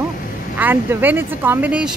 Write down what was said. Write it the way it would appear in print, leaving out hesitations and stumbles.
And when it's a combination.